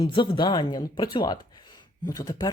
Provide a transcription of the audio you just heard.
Завдання, ну, працювати. Ну то тепер.